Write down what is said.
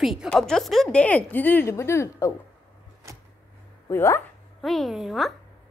I'm just gonna dance. Oh. Wait, what? Wait, what?